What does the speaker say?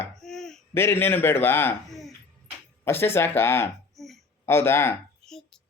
ಬೇರೆ ಇನ್ನೇನು ಬೇಡವಾ? ಅಷ್ಟೇ ಸಾಕಾ? ಹೌದಾ?